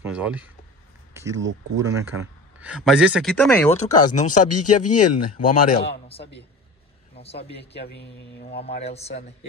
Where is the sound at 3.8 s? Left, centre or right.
Left.